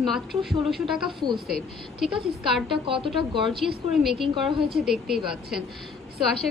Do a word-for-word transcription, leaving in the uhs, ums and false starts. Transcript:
মাত্র ষোলোশো টাকা ফুল সেট, ঠিক আছে? স্কার্টটা কতটা গর্জিয়াস করে মেকিং করা হয়েছে দেখতেই পাচ্ছেন। সো আশা।